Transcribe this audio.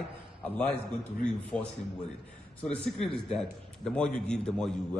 Allah is going to reinforce him with it. So the secret is that the more you give, the more you